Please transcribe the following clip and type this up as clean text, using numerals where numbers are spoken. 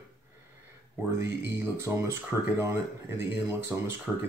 where the E looks almost crooked on it and the N looks almost crooked.